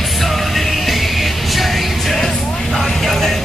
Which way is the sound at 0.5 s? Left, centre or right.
Centre.